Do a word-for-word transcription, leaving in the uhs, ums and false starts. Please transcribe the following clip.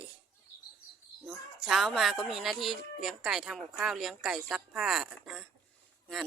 เนาะเช้ามาก็มีหน้าที่เลี้ยงไก่ทำกับข้าวเลี้ยงไก่ซักผ้านะ งาน